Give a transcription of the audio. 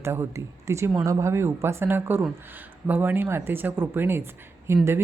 होती. तिची मनोभावे उपासना करून भवानी मातेच्या कृपेनेच हिंदवी.